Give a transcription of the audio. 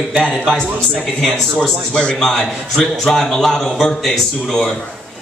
Bad advice from secondhand sources, wearing my drip dry mulatto birthday suit, or